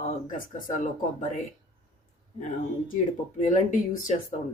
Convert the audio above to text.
గసగసాలు, కొబ్బరి, జీడిపప్పులు ఇలాంటివి యూజ్ చేస్తూ ఉంటాం.